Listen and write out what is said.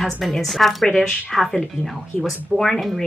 Husband is half British, half Filipino. He was born and raised